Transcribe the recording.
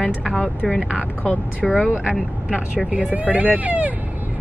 Rent out through an app called Turo. I'm not sure if you guys have heard of it.